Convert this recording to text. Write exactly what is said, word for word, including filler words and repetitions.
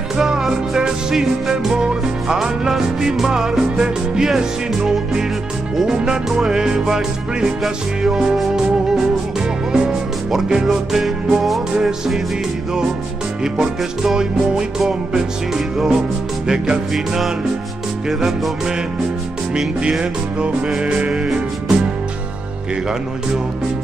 Dejarte sin temor a lastimarte y es inútil una nueva explicación, porque lo tengo decidido y porque estoy muy convencido de que al final, quedándome mintiéndome, que gano yo.